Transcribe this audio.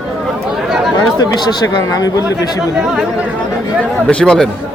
মানুষ তো বিশ্বাস করেন, আমি বললে বেশি বলি। বেশি বলেন।